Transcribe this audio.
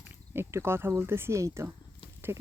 একটু কথা বলতেছি, এই তো। ঠিক।